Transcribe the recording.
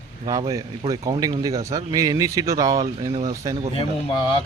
రాబోయే ఇప్పుడు కౌంటింగ్ ఉంది కదా సార్, మీరు ఎన్ని సీట్లు రావాలి, ఎన్ని వస్తాయని కోరుకుంటున్నారు? మేము మా.